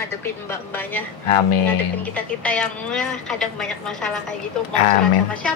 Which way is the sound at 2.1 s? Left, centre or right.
Centre.